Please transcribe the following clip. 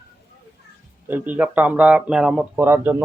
তো এই পিক আপটা আমরা মেরামত করার জন্য।